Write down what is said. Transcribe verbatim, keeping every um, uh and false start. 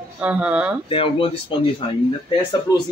Aham. Tem alguma disponível ainda. Tem essa blusinha.